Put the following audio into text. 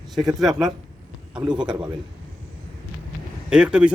সেক্ষেত্রে আপনি উপকার পাবেন। এই একটা বিষয়।